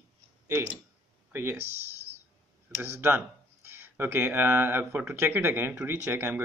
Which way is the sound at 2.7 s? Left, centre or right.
Right.